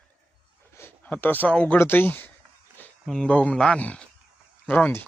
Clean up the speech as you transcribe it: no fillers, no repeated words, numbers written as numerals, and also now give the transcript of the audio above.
आता असं अवघडतंय म्हणून भाऊ म्हणला आण राहून दे.